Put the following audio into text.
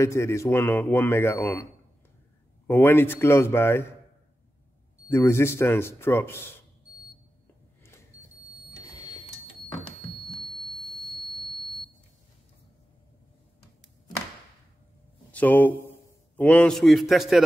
Rated is 1 megaohm, but when it's close by, the resistance drops. So once we've tested